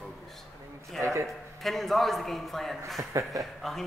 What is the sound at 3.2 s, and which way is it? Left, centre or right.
Speech, right.